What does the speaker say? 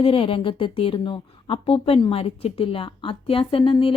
രംഗത്തെത്തിയിരുന്നു. അപ്പൂപ്പൻ മരിച്ചിട്ടില്ല, അത്യാസന്ന.